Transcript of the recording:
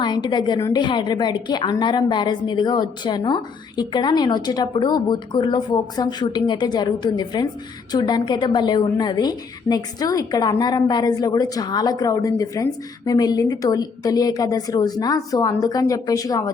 మా ఇంటి దగ్గర నుండి హైదరాబాద్కి అన్నారం బ్యారేజ్ మీదుగా వచ్చాను. ఇక్కడ నేను వచ్చేటప్పుడు భూత్కూరులో folk song shooting అయితే జరుగుతుంది ఫ్రెండ్స్. చూడ్డానికి అయితే భలే ఉన్నది. నెక్స్ట్ ఇక్కడ అన్నారం బ్యారేజ్లో కూడా చాలా క్రౌడ్ ఉంది ఫ్రెండ్స్. మేము వెళ్ళింది తొలి ఏకాదశి రోజున, సో అందుకని చెప్పేసి కావచ్చు.